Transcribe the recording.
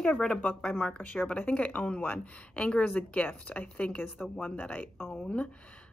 I've read a book by Mark Oshiro, but I think I own one. Anger is a Gift, I think, is the one that I own.